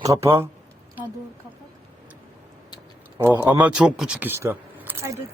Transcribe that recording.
Kapa. Ha doğru, kapak. Oh, ama çok küçük işte. Ay.